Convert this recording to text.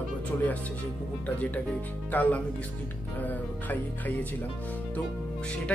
চলে আসছে সেই কুকুরটা যেটাকে কাল আমি বিস্কিট খাইয়েছিলাম। তো সেটা।